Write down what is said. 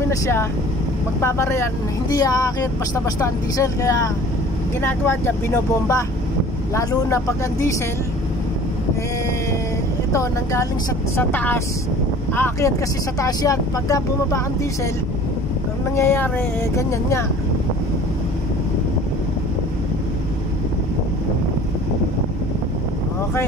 Na siya, magbabara yan, hindi aakyat basta-basta ang diesel. Kaya ginagawa niya, binobomba. Lalo na pag ang diesel, eh, ito, nanggaling sa taas, aakyat kasi sa taas yan. Pagka bumaba ang diesel, ang nangyayari, eh, ganyan nga. Okay.